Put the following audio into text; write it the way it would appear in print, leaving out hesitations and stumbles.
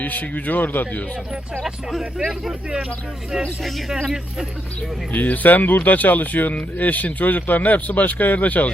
İşi gücü orada diyorsun. Çalışıyorlar. Ben buradayım, kız eşim ben. İyi, sen burada çalışıyorsun, eşin, çocukların hepsi başka yerde çalışıyor.